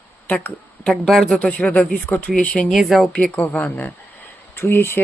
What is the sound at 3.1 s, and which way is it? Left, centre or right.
Speech, left.